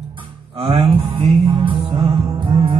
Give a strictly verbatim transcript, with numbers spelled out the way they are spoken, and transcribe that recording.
I'm feeling so.